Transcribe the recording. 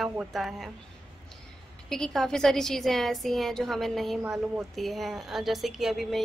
होता है, क्योंकि काफ़ी सारी चीज़ें ऐसी हैं जो हमें नहीं मालूम होती हैं। जैसे कि अभी मैं।